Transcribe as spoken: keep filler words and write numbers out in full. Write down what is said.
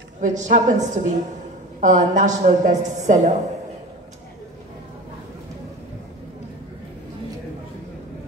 Which happens to be a national bestseller.